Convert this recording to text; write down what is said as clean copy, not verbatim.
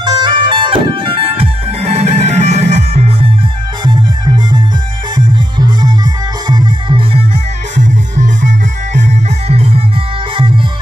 (no speech)